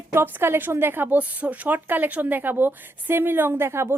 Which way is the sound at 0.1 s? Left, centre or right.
Right.